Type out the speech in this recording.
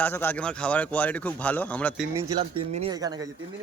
আসো, কাকিমার খাবারের কোয়ালিটি খুব ভালো। আমরা 3 দিন ছিলাম, 3 দিনই এখানে খেয়েছি, 3 দিন।